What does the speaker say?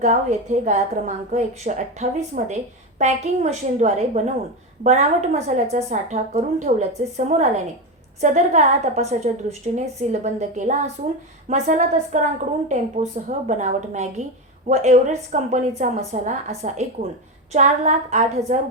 गाव येथे गाळा क्रमांक 128मध्ये पॅकिंग मशीनद्वारे बनवून बनावट मसाल्याचा साठा करून ठेवल्याचे समोर आल्याने सदर गाळा तपासाच्या दृष्टीने सीलबंद केला असून मसाला तस्करांकडून टेम्पोसह बनावट मॅगी व एव्हरेस्ट कंपनीचा मसाला असा एकूण 4,08,000.